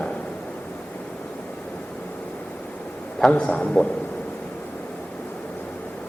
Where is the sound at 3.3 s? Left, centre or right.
Left.